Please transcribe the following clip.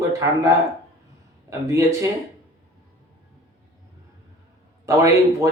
ঠান্ডা দিয়েছে। তারপরে এই।